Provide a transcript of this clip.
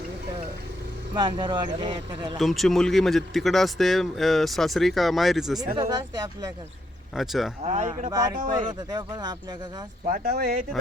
इथं मांजरवाडीच्या यात्रेला. तुमची मुलगी म्हणजे तिकडं असते सासरी का माहेरीच असते? इथंच असते आपल्याकडे. अच्छा. बारीक पोर होतं तेव्हापासून आपल्याकडे असते.